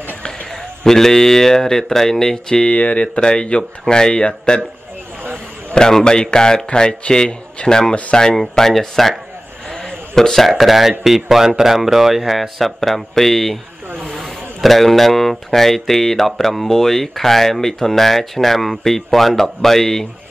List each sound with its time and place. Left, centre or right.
0.5 s speech: centre
2.6 s speech: left
3.2 s speech: left
5.9 s speech: centre